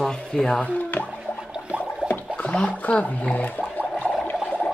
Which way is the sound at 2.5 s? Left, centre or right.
Left.